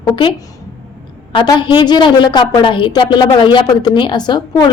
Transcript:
Okay, आता हे जे राहिलेलं कापड आहे ते आपल्याला बघा या पद्धतीने असं फोल्ड.